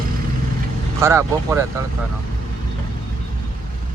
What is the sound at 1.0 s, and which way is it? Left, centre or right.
Speech, centre.